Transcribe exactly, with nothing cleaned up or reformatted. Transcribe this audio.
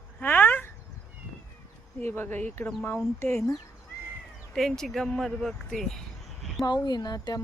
हा, हे बघा, इकडं माउंट आहे ना, त्यांची गंमत बघते. माऊ आहे ना त्या.